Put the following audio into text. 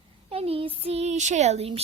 En iyisi şey alayım.